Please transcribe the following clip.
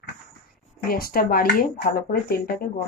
গ্যাসটা বাড়িয়ে ভালো করে তেলটাকে গরম।